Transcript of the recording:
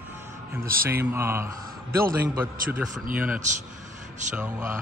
In the same building, but two different units. So.